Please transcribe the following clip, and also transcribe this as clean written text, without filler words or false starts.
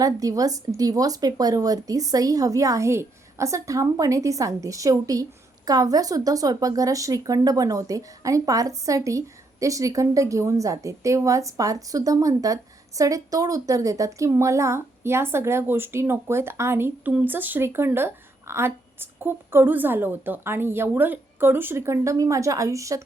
Divorce पेपरवरती सही हवी आहे, असं ठामपणे ती सांगते. शेवटी काव्यासुद्धा स्वयंपाकघरात श्रीखंड बनवते आणि पार्थसाठी ते श्रीखंड घेऊन जाते. तेव्हाच पार्थसुद्धा म्हणतात, सडेतोड उत्तर देतात की मला या सगळ्या गोष्टी नको आहेत आणि तुमचं श्रीखंड आज खूप कडू झालं होतं आणि एवढं कडू श्रीखंड मी माझ्या आयुष्यात.